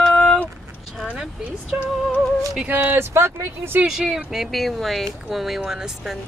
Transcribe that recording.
China Bistro. Because fuck making sushi. Maybe like when we want to spend